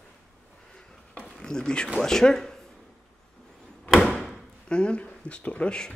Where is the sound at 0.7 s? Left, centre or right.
Centre.